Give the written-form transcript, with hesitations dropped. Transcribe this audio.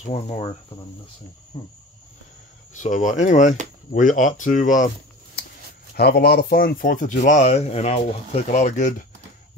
One more that I'm missing. So anyway, we ought to have a lot of fun 4th of July, and I will take a lot of good